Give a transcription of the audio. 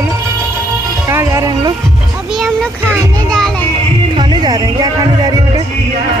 कहाँ जा रहे हैं हम लोग? अभी हम लोग खाने जा रहे हैं। खाने जा रहे हैं। क्या खाने जा रही है बेटा?